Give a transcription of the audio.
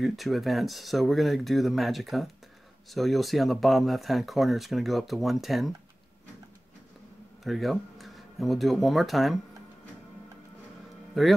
To advance. So we're going to do the Magika. So you'll see on the bottom left hand corner it's going to go up to 110. There you go. And we'll do it one more time. There you go.